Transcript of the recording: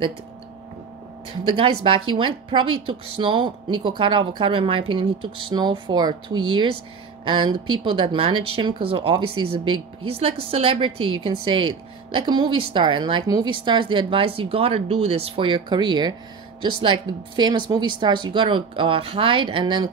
That the guy's back. He went, probably took snow, Nikocado Avocado, in my opinion, he took snow for 2 years. And the people that manage him, because obviously he's like a celebrity, you can say, like a movie star. And like movie stars, they advise you gotta do this for your career. Just like the famous movie stars, you gotta hide and then